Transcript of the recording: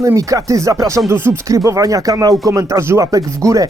Mikaty, zapraszam do subskrybowania kanału, komentarzy, łapek w górę.